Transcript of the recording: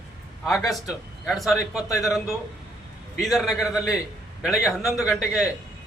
August 2025ರಂದು Bidar ನಗರದಲ್ಲಿ ಬೆಳಗ್ಗೆ 11 ಗಂಟೆಗೆ.